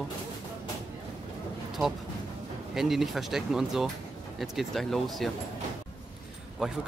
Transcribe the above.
Top. Handy nicht verstecken und so. Jetzt geht's gleich los hier. Boah, ich wurde